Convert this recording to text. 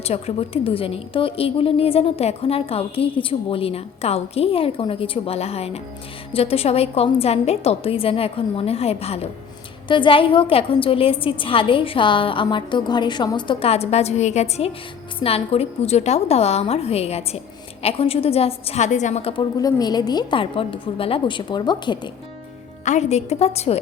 চক্রবর্তী দুজনেই। তো এগুলো নিয়ে জানো তো এখন আর কাউকেই কিছু বলি না, কাউকেই আর কোনো কিছু বলা হয় না। যত সবাই কম জানবে ততই যেন এখন মনে হয় ভালো। তো যাই হোক, এখন চলে এসেছি ছাদে। আমার তো ঘরের সমস্ত কাজ বাজ হয়ে গেছে, স্নান করে পুজোটাও দেওয়া আমার হয়ে গেছে। এখন শুধু যা ছাদে জামা কাপড়গুলো মেলে দিয়ে তারপর দুপুরবেলা বসে পড়বো খেতে। আর দেখতে পাচ্ছ?